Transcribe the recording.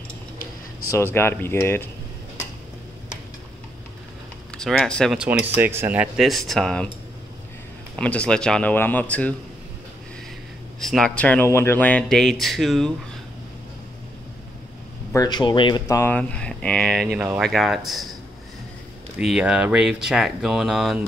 So it's gotta be good. So we're at 7:26, and at this time, I'm gonna just let y'all know what I'm up to. It's Nocturnal Wonderland day 2, virtual Ravathon, and you know, I got the rave chat going on.